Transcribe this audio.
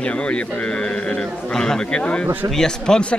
Є панове Микитові. То є спонсор.